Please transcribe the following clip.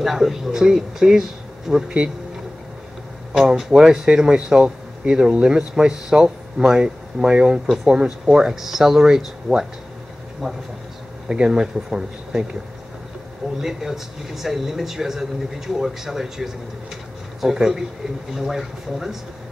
Please, please repeat. What I say to myself either limits myself, my own performance, or accelerates what? My performance. Again, my performance. Thank you. Or you can say limits you as an individual or accelerates you as an individual. So it could be in the way of performance.